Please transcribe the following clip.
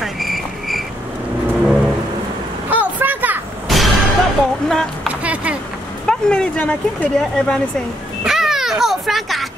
Oh, Franca. Babo na bank manager na kente deɛ ɛba ne sɛn? Ah, oh, Franca.